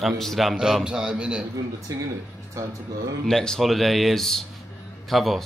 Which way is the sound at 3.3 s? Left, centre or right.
Centre.